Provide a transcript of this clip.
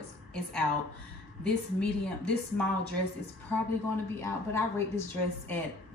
It's out. This small dress is probably going to be out, but I rate this dress at